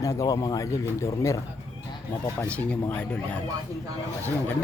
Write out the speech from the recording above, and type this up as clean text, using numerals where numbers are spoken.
Ginagawa mga idol, yung dormer. Mapapansin nyo mga idol, yan. Kasi yung ganda.